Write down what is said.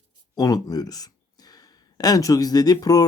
unutmuyoruz. En çok izlediği program.